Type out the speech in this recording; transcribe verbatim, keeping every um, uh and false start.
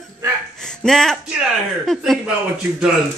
Nap. Get out of here. Think about what you've done.